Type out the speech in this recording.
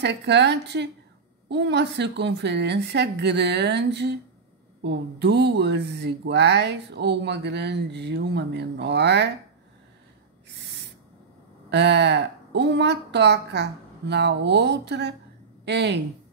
Secante, uma circunferência grande, ou duas iguais, ou uma grande e uma menor, uma toca na outra em